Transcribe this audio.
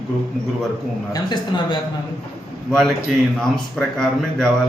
ముగ్గురు వరకు ఉన్నారు. ఎంత ఇస్తున్నారు వేతనాలు? వాళ్ళకి నామ్స్ ప్రకారమే దేవాలయ.